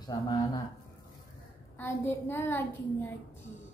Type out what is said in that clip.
Sama anak. Adiknya lagi ngaji.